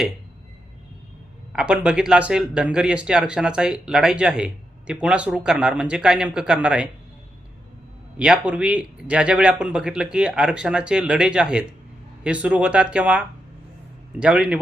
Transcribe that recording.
आपण बघितलं असेल, धनगर ST आरक्षणाचा लढाई जी आहे ती पुन्हा सुरू करणार म्हणजे काय नेमकं करणार आहे? यापूर्वी ज्या ज्यावेळी आपण बघितलं की आरक्षणाचे लढे जे आहेत हे सुरू होतात केव्हा, ज्यावेळी.